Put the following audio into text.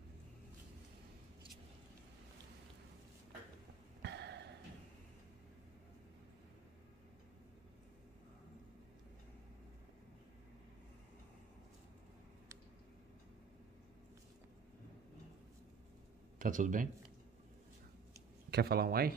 Tá tudo bem? Quer falar um oi?